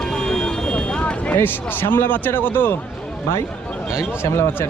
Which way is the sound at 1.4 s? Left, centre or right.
Left.